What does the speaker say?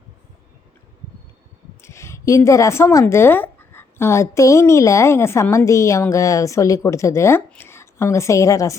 இந்த ரசம் வந்து தேனியில் எங்கள் சம்மந்தி அவங்க சொல்லி கொடுத்தது, அவங்க செய்கிற ரசம்.